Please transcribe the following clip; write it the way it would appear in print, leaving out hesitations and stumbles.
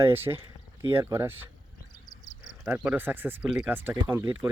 এসে কি আর করার, তারপরে সাকসেসফুলি কাজটাকে কমপ্লিট করে।